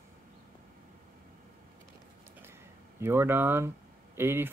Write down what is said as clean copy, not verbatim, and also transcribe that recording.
Yordan, 85.